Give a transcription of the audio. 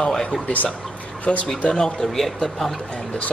How I hook this up. First, we turn off the reactor pump and the